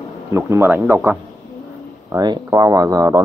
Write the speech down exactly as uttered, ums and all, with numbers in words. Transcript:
Lục nhưng mà đánh đầu cần. Đấy, các bác bao giờ đón.